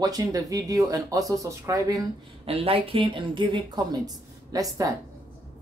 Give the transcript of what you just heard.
Watching the video and also subscribing and liking and giving comments. Let's start.